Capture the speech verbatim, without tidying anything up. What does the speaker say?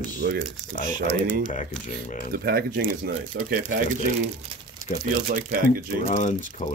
Look at this. It's shiny. I, I like the packaging, man. The packaging is nice. Okay, packaging feels like packaging. Bronze color.